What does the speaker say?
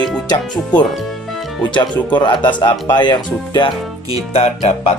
Ucap syukur. Ucap syukur atas apa yang sudah kita dapatkan.